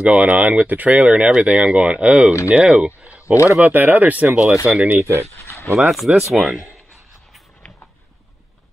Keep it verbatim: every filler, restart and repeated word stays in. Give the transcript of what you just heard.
Going on with the trailer and everything. I'm going, oh no. Well, what about that other symbol that's underneath it? Well, that's this one.